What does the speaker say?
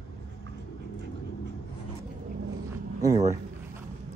Anyway.